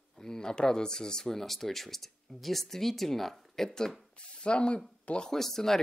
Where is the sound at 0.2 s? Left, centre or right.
Centre.